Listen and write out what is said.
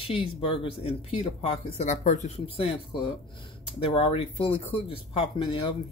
Cheeseburgers in pita pockets that I purchased from Sam's Club. They were already fully cooked. Just pop them in the oven.